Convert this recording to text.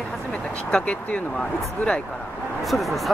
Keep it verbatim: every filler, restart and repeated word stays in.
始めたきっかけっていうのはいつぐらいから？そうですね。